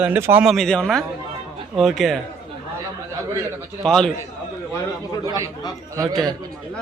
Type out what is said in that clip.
అండి ఫామ్ మీది ఏమన్నా? ఓకే, పాలు. ఓకే.